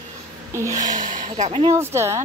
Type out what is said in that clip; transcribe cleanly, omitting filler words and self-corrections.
I got my nails done.